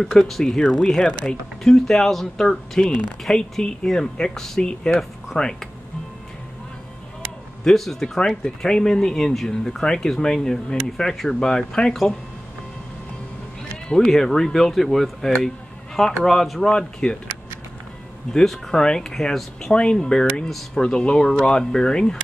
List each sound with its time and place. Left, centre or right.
0.0 s speech: centre
7.6 s speech: centre
8.2 s speech: centre
13.8 s speech: centre
16.7 s speech: centre
18.3 s speech: centre
20.4 s speech: centre
20.8 s speech: centre